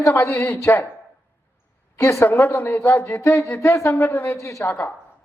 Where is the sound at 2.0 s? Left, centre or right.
Left.